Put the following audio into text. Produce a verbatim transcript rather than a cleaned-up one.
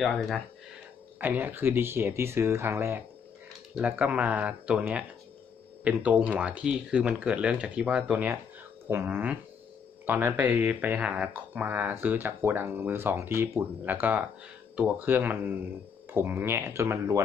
ยอดเลยนะ อันเนี้ยคือ Decade ที่ซื้อครั้งแรก แล้วก็มาตัวเนี้ย เป็นตัวหัวที่คือมันเกิดเรื่องจากที่ว่าตัวเนี้ย ผม ตอนนั้นไปไปหามาซื้อจากโกดังมือสองที่ญี่ปุ่น แล้วก็ตัวเครื่องมันผมแงะจนมันรวน